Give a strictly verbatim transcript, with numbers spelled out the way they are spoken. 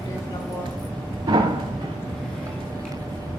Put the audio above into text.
There's no more.